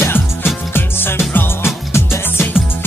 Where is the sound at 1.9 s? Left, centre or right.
Left.